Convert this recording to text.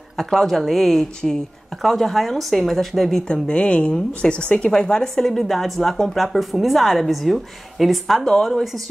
A Cláudia Leitte, a Cláudia Raia eu não sei, mas acho que deve ir também, não sei, só sei que vai várias celebridades lá comprar perfumes árabes, viu? Eles adoram esse